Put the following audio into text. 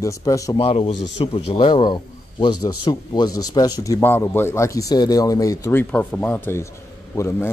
The special model was the Superleggera, was the specialty model, but like you said, they only made 3 Performantes with a man.